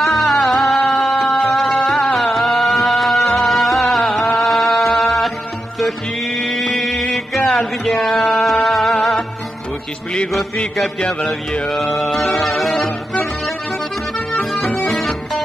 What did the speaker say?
Φτωχή καρδιά που έχεις πληγωθεί κάποια βραδιά.